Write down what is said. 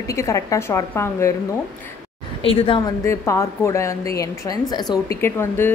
கரெக்டாக ஷார்ப்பாக அங்கே இருந்தோம். இதுதான் வந்து பார்க்கோட வந்து entrance. So ticket வந்து